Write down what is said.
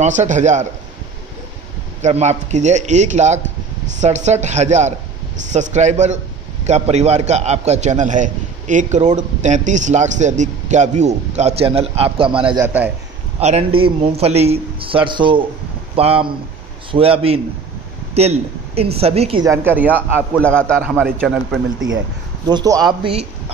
64,000, माफ़ कीजिए, 1,67,000 सब्सक्राइबर का परिवार का आपका चैनल है। 1 करोड़ 33 लाख से अधिक का व्यू का चैनल आपका माना जाता है। अरंडी, मूंगफली, सरसों, पाम, सोयाबीन, तिल, इन सभी की जानकारियाँ आपको लगातार हमारे चैनल पर मिलती है। दोस्तों, आप भी।